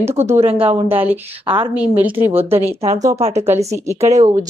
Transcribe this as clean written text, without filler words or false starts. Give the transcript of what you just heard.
ఎందుకు దూరంగా ఉండాలి? ఆర్మీ, మిలిటరీ వద్దని తనతో పాటు కలిసి ఇక్కడే ఓ